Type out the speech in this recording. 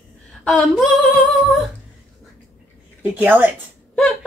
Moo! We kill it.